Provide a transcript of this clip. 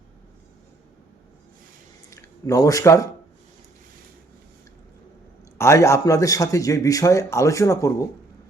নমস্কার। আজ আপনাদের সাথে যে বিষয়ে আলোচনা করব।